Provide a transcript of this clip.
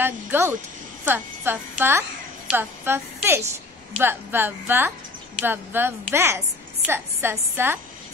Goat. F, F, F, F, F, fish. V, V, V, V, V, vase. S, S, S.